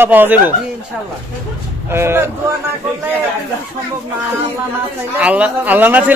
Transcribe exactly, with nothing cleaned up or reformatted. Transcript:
পাওয়া যাবো? জি ইনশাআল্লাহ। দোয়া না করলে সম্ভব না, আল্লাহ না চাইলে। আল্লাহ আল্লাহ না।